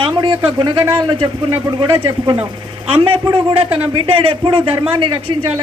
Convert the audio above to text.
రాముడి యొక్క గుణగణాలను చెప్పుకున్నప్పుడు కూడా చెప్పుకున్నాం. అమ్మ ఎప్పుడు కూడా తన బిడ్డ ఎప్పుడు ధర్మాన్ని రక్షించాలి.